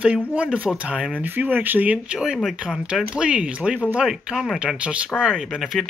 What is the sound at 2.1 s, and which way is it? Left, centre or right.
Speech, centre.